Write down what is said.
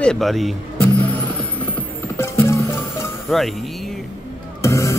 It, buddy. Right here.